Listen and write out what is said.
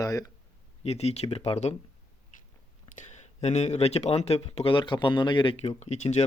7-2-1 pardon. Yani rakip Antep, bu kadar kapanmana gerek yok. İkinci